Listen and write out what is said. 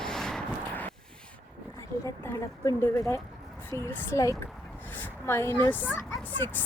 നല്ല തണുപ്പുണ്ട് ഇവിടെ. Feels like -6.